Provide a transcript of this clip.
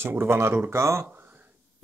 Urwana rurka.